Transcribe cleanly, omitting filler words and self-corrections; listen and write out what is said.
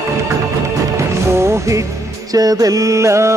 മോഹിച്ചതെല്ലാം.